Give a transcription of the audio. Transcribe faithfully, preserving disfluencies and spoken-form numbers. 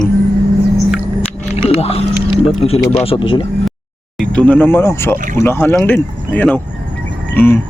Ala, ba't nagsilabasa to sila? Dito na naman oh, sa unahan lang din. Ayan oh. Mm.